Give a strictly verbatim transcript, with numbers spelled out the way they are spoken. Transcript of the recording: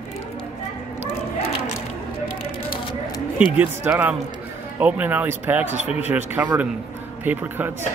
He gets done on opening all these packs. His fingertips covered in paper cuts.